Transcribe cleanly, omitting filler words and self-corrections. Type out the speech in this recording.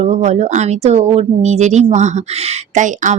বলো, আমি তো ওর নিজেরই মা, তাই।